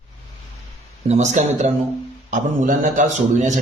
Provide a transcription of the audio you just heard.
नमस्कार मित्रांनो, आपण मुलांना काल सोडविण्यासाठी.